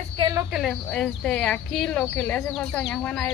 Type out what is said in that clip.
Es que lo que le, aquí lo que le hace falta a doña Juana.